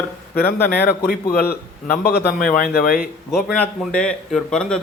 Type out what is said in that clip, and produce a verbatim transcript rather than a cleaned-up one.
பிறந்த நேர குறிப்புகள் நம்பகத்தன்மை வாய்ந்தவை. கோபிநாத் முண்டே இவர் பிறந்தது.